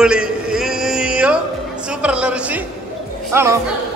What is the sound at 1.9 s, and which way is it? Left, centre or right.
A man's voice, centre.